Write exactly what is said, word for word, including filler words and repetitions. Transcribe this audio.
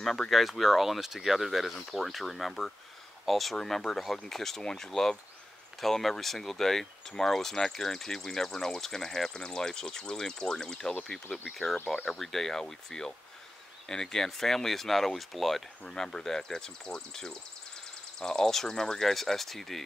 Remember, guys, we are all in this together. That is important to remember. Also remember to hug and kiss the ones you love. Tell them every single day. Tomorrow is not guaranteed. We never know what's gonna happen in life, so it's really important that we tell the people that we care about every day how we feel. And again, family is not always blood. Remember that. That's important too. Uh, also remember, guys, S T D.